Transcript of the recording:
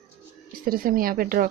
इस तरह से हम यहाँ पे ड्रॉ।